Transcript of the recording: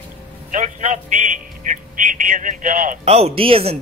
No, it's not B. It's D, D as in dog. Oh, D as in